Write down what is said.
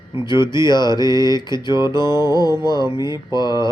যদি আরেক জনম আমি।